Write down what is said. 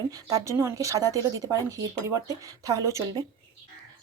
তার জন্য অনেকে সাদা তেলও দিতে পারেন ঘিয়ের পরিবর্তে, তাহলেও চলবে।